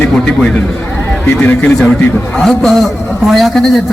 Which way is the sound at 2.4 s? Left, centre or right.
Centre.